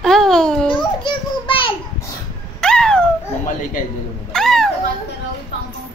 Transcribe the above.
मम्मा लेके आई, दे दो मोबाइल। बात कर रहा हूँ, पाँव पाँव।